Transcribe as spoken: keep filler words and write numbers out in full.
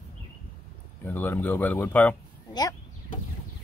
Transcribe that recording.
You want to let him go by the woodpile? Yep.